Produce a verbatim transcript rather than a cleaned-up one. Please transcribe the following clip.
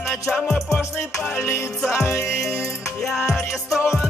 Ночам мой пошлый полицай. Я арестован.